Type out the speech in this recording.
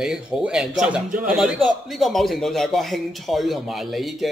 你好 enjoy 就浸咗同埋呢個某程度就係個興趣同埋你嘅。